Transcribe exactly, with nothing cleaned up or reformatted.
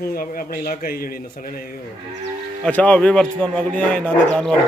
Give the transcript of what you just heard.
اپنا علاقہ ہی جیہڑی نسل ہے نا ایہہ۔ اچھا، ویور، تہانوں اگلیاں ایہناں دے جانور۔